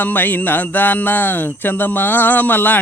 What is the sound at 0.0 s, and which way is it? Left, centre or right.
Speech, left.